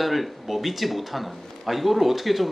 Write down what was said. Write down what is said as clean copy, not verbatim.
뭐 믿지 못하는, 이거를 어떻게 좀.